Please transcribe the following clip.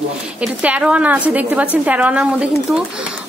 এটা 13 আনা আছে, দেখতে পাচ্ছেন 13 আনার মধ্যে কিন্তু।